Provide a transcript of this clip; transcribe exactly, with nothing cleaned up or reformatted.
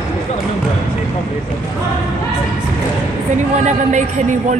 It's got a number on it, so it probably is. Does anyone ever make anyone?